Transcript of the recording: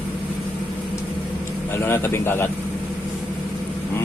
Lalo na tabing dagat.